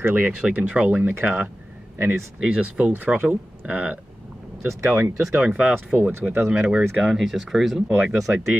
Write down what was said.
Really actually controlling the car, and he's just full throttle, just going fast forward, so it doesn't matter where he's going, he's just cruising. Or like this idea.